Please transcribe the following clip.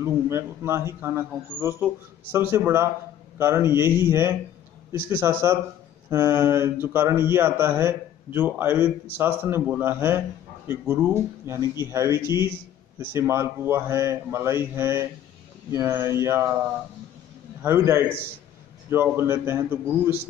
लूँ, मैं उतना ही खाना खाऊं। तो दोस्तों सबसे बड़ा कारण यही है। इसके साथ साथ जो कारण ये आता है, जो आयुर्वेद शास्त्र ने बोला है कि गुरु यानी कि हैवी चीज़ जैसे मालपुआ है, मलाई है या हैवी डाइट्स जो आप लेते हैं, तो गुरु।